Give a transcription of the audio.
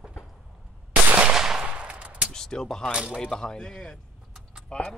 You're still behind, way behind. Dead.